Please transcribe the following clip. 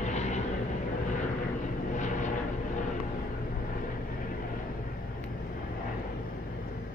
(no speech)